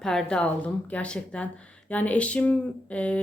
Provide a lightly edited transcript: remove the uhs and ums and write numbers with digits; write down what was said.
Perde aldım gerçekten. Yani eşim